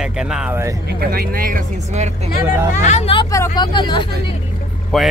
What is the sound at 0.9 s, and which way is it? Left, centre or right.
Speech, right.